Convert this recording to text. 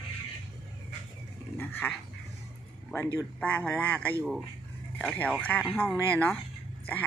นะคะ วันหยุดป้าพอลล่าก็อยู่แถวแถวๆข้างห้องเนี่ยเนาะจะหา